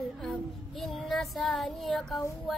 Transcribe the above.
إن شانئك هو.